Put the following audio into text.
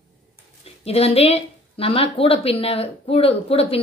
இது வந்து நம்ம கூட பின்ன.